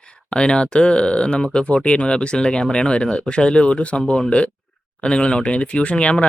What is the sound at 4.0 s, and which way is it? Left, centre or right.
Speech, centre.